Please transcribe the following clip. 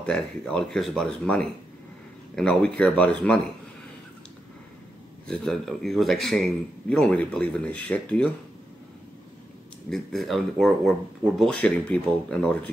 That. All he cares about is money. And all we care about is money. He was like saying, you don't really believe in this shit, do you? We're bullshitting people in order to